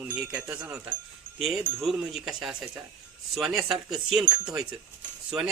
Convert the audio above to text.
हे काय तसं नव्हता. ते धूर म्हणजे कशा असायचा, सोन्यासारखं शेणखत व्हायचं. सोन्या.